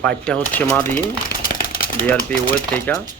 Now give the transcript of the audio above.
পাইপটা হচ্ছে মাদি বিআরপি ওয়েত থেকে।